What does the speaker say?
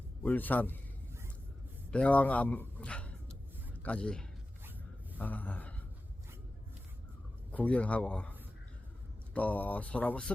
울산 대왕암까지 구경하고 또 소나무.